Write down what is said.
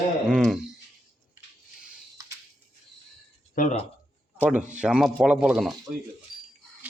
ம். சொல்கிறான். போடு, செம்ம பொல பொழக்கணும்.